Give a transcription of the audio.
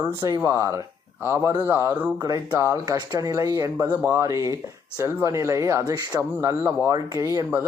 செய்வார். அவரது அருள் கிடைத்தால் கஷ்டநிலை என்பது மாறி செல்வநிலை, அதிர்ஷ்டம், நல்ல வாழ்க்கை என்பது.